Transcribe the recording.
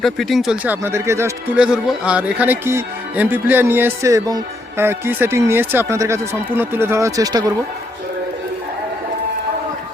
Fitting চলছে, আপনাদেরকে just তুলে ধরবো। আর এখানে কি এমপি প্লেয়ার নিয়ে এসছে এবং কি সেটিং নিয়ে এসছে আপনাদের কাছে সম্পূর্ণ তুলে ধরার চেষ্টা করব।